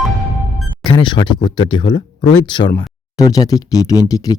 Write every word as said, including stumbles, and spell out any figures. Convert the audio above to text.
এখানে সঠিক উত্তরটি হলো রোহিত শর্মা। আন্তর্জাতিক টি টোয়েন্টি।